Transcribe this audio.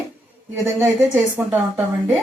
ఈ విధంగా అయితే చేసుకుంటూ ఉంటామండి.